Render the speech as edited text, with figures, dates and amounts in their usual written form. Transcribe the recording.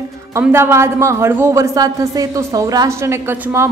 અમદાવાદમાં હળવો વરસાદ થશે તો સૌરાષ્ટ્ર અને કચ્છમાં.